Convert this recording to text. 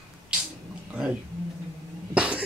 Hayi.